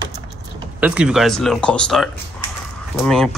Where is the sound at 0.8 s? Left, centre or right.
Centre.